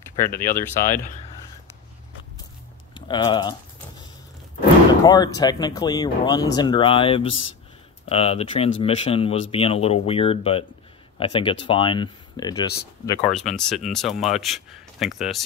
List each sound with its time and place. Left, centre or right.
0.1 s speech: centre
2.9 s speech: centre
5.0 s speech: centre
13.2 s speech: centre